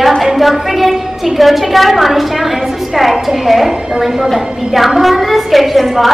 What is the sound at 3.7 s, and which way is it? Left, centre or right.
Speech, right.